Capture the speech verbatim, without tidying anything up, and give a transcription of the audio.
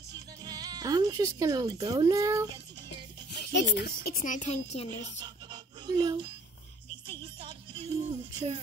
I'm just gonna go now. It's it's nighttime, Candace. You know. Future.